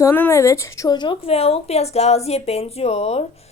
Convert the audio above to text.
Sanırım evet, çocuk ve o biraz Gazi'ye benziyor.